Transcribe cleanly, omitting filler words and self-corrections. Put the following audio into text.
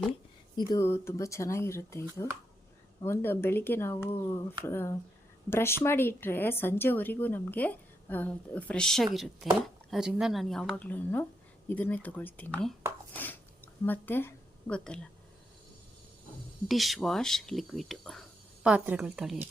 ಇದು ತುಂಬ ಚೆನ್ನಾಗಿರುತ್ತೆ. ಇದು ಒಂದು ಬೆಳಿಗ್ಗೆ ನಾವು ಬ್ರಷ್ ಮಾಡಿ ಇಟ್ಟರೆ ಸಂಜೆವರೆಗೂ ನಮಗೆ ಫ್ರೆಶ್ ಆಗಿರುತ್ತೆ. ಅದರಿಂದ ನಾನು ಯಾವಾಗಲೂ ಇದನ್ನೇ ತೊಗೊಳ್ತೀನಿ. ಮತ್ತು ಗೊತ್ತಲ್ಲ, dish wash liquid, ಪಾತ್ರೆಗಳು ತೊಳೆಯೋದಕ್ಕೆ.